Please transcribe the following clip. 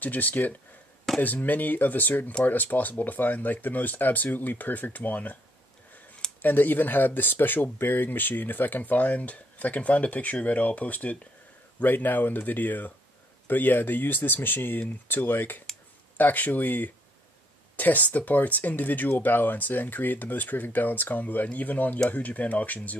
To just get as many of a certain part as possible to find like the most absolutely perfect one. And they even have this special bearing machine. If I can find a picture of it, I'll post it right now in the video. But yeah, they use this machine to like actually test the part's individual balance and create the most perfect balance combo. And even on Yahoo Japan auctions,